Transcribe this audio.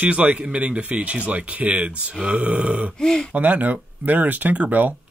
She's like admitting defeat. She's like, kids. Ugh. On that note, there is Tinkerbell.